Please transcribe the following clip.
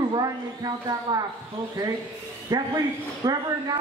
Ryan, you count that lap. Okay. Definitely, whoever now.